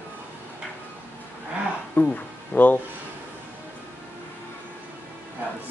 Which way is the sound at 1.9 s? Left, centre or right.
Left.